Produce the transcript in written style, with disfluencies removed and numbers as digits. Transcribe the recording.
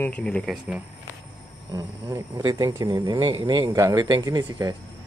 Gini loh guys, nah. Ini ngeriting gini. Ini enggak ngeriting gini sih guys.